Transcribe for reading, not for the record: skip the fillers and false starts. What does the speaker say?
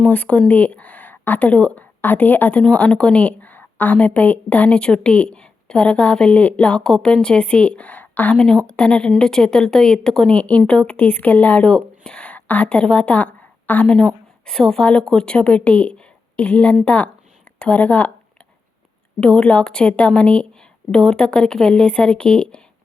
మూసుకుంది. అతడు అదే అదును అనుకొని ఆమెపై దాన్ని చుట్టి త్వరగా వెళ్ళి లాక్ ఓపెన్ చేసి ఆమెను తన రెండు చేతులతో ఎత్తుకొని ఇంట్లోకి తీసుకెళ్ళాడు. ఆ తర్వాత ఆమెను సోఫాలో కూర్చోబెట్టి ఇల్లంతా త్వరగా డోర్ లాక్ చేద్దామని డోర్ దగ్గరికి వెళ్ళేసరికి.